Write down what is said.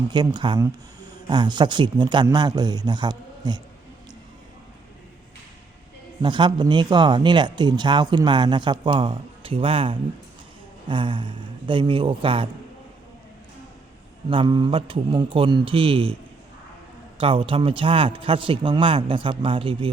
เข้มขลัง ศักดิ์สิทธิ์เหมือนกันมากเลยนะครับนี่ นะครับ วันนี้ก็นี่แหละตื่นเช้าขึ้นมานะครับ ก็ถือว่า ได้มีโอกาส นำวัตถุมงคลที่ เก่าธรรมชาติคลาสสิกมากๆนะครับ มารีวิว